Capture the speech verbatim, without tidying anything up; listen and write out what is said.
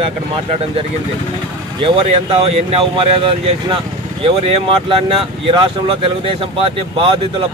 అక్కడ మాట్లాడడం జరిగింది. ఎవరు ఎంత ఎన్ని అవమర్యాదలు చేసినా, ఎవరు ఏం మాట్లాడినా ఈ రాష్ట్రంలో తెలుగుదేశం పార్టీ బాధితుల.